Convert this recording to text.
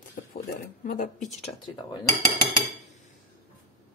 Da podelim, mada bit će 4 dovoljno.